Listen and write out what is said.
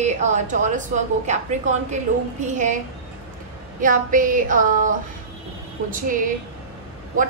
Taurus, वर्गो, Capricorn के लोग भी हैं यहाँ पे। मुझे।